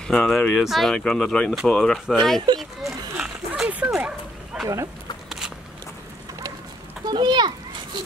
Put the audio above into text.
Oh, there he is. Hi. Grandad's right in the photograph there. Hi, people. Did you saw it? Do you want to? Come here.